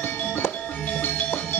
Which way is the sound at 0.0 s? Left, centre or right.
Left.